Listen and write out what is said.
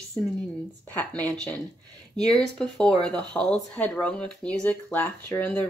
Simoning's mansion. Years before, the halls had rung with music, laughter, and the